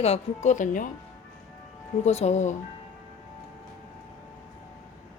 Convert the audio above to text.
굵거든요. 굵어서.